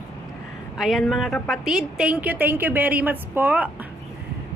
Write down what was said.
Ayan mga kapatid, thank you, thank you very much po.